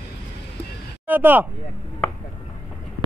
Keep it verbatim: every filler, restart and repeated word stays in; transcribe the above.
आता.